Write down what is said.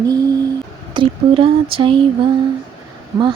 త్రిపురా చైవ.